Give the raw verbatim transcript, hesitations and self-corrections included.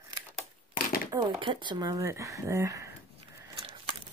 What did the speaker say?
Oh, I cut some of it there.